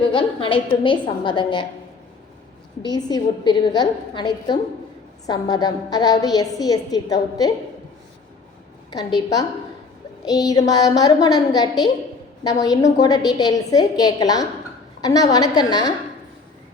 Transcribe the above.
உட்பிரிவுகள் அனைத்துமே சம்மதங்க. பிசி உட்பிரிவுகள் அனைத்தும் சம்மதம். அதாவது எஸ்சி எஸ்டி தவிர்த்து கண்டிப்பாக. இது மறுமணங்காட்டி நம்ம இன்னும் கூட டீட்டெயில்ஸு கேட்கலாம். அண்ணா வணக்கண்ணா.